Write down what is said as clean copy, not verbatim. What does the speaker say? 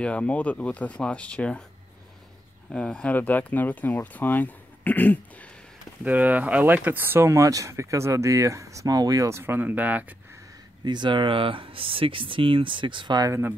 Yeah, I mowed it with it last year. Had a deck and everything worked fine. I liked it so much because of the small wheels front and back. These are 16, 6.5 in the